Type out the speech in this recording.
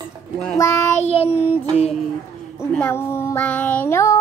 Y and Z. No,